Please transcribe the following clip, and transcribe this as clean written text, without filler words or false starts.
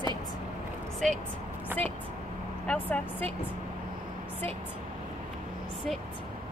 Sit, sit, sit. Elsa, sit, sit, sit.